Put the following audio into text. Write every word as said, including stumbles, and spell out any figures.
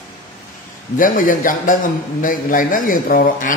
អញ្ចឹងមកយើងចង់ដឹងនៅកន្លែងហ្នឹងយើងត្រូវរកអាន។